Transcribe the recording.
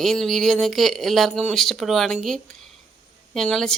ഈ വീഡിയോ നിങ്ങൾക്ക് എല്ലാവർക്കും ഇഷ്ടപ്പെടുവാണെങ്കിൽ ഞങ്ങളുടെ